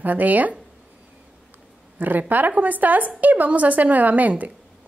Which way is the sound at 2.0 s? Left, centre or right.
Right.